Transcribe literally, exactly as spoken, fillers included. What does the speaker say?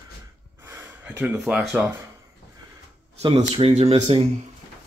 I turned the flash off. Some of the screens are missing.